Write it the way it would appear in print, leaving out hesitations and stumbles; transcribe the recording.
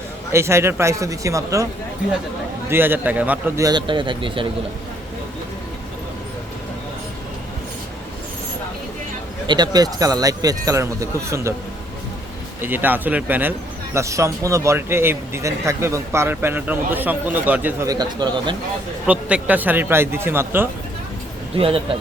এই শাড়িটার প্রাইস তো দিচ্ছি মাত্র 2000 টাকা। 2000 টাকায়, মাত্র 2000 টাকায় থাকবে এই শাড়িগুলো। এটা paste colour, light paste কালারের মধ্যে খুব সুন্দর। এই যেটা আঁচলের প্যানেল, প্লাস সম্পূর্ণ বডিতে এই ডিজাইন থাকবে এবং পাড়ের প্যানেলটার মধ্যে সম্পূর্ণ গর্জিয়াসভাবে কাজ করা পাবেন। প্রত্যেকটা শাড়ির প্রাইস দিচ্ছি মাত্র 2000 টাকা।